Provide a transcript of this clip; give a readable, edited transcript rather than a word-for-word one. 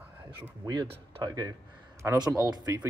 It's just weird type game. I know some old FIFA.